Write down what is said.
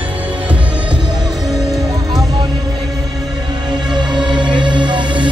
How long it takes?